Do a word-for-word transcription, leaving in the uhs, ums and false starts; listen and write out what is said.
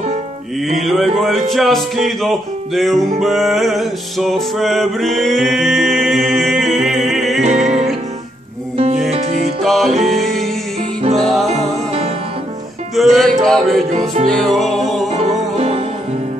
Y luego el chasquido de un beso febril. Muñequita linda, de cabellos de oro.